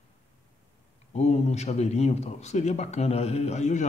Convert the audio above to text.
Ou num chaveirinho, seria bacana. Aí eu já